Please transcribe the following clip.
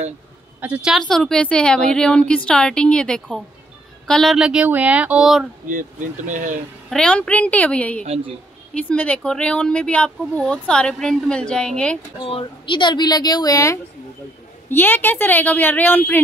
अच्छा, 400 रुपए से है भाई रेयन की स्टार्टिंग। ये देखो कलर लगे हुए हैं और ये प्रिंट में है, रेयन प्रिंट ही है भैया ये। हाँ जी। इसमें देखो रेयन में भी आपको बहुत सारे प्रिंट मिल जाएंगे और इधर भी लगे हुए हैं। ये कैसे रहेगा भैया रेयन प्रिंट?